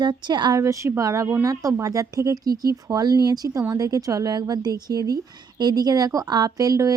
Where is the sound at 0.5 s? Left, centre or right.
Right.